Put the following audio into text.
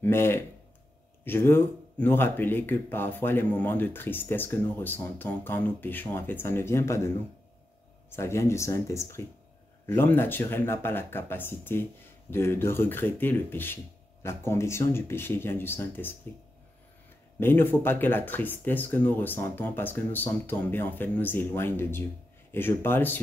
Mais je veux nous rappeler que parfois les moments de tristesse que nous ressentons quand nous péchons, en fait, ça ne vient pas de nous. Ça vient du Saint-Esprit. L'homme naturel n'a pas la capacité de regretter le péché. La conviction du péché vient du Saint-Esprit. Mais il ne faut pas que la tristesse que nous ressentons parce que nous sommes tombés, en fait, nous éloigne de Dieu. Et je parle